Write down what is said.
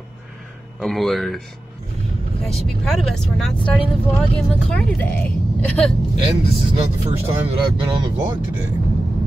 I'm hilarious. You guys should be proud of us. We're not starting the vlog in the car today. And this is not the first time that I've been on the vlog today.